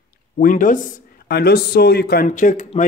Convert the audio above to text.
Windows, and also you can check my